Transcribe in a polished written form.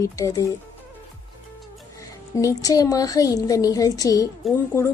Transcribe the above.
விட்டது. நிச்சயமாக இந்த நிகழ்ச்சி உன்.